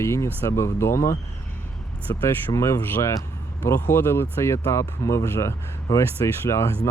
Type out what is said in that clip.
В себе вдома. Це те, що ми вже проходили цей етап, ми вже весь цей шлях знаємо.